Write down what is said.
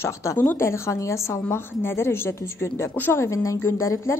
Uşaqdır. Bunu dəlixanaya salmaq nə dərəcədə düzgündür? Uşaq evindən göndəriblər.